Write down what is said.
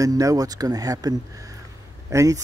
Don't know what's going to happen. And it's